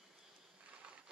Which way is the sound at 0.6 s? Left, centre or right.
Right.